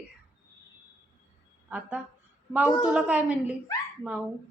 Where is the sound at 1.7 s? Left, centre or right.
Centre.